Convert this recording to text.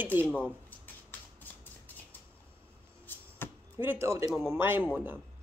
Vidimo. Vidite, ovdje imamo majmuna.